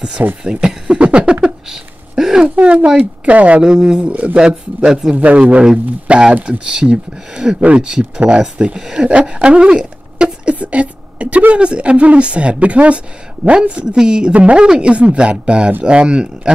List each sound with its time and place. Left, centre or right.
0.4 s speech: centre
2.1 s a sound: centre
2.6 s speech: right
4.1 s speech: right
4.4 s speech: centre
5.1 s speech: right